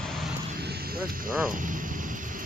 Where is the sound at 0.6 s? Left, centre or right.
Right.